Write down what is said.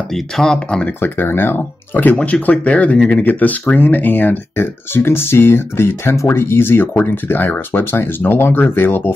At the top, I'm going to click there now. Okay, once you click there, then you're going to get this screen, and as you can see, the 1040EZ, according to the IRS website, is no longer available.